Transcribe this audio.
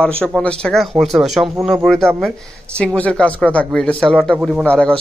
1250 টাকা হোলসেল। সম্পূর্ণ বডিতে আপনার সিঙ্গুসের কাজ করা থাকবে। এটা সালোয়ারটা পরিমাণ 2.5 গজ।